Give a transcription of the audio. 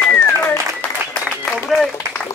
Khublei.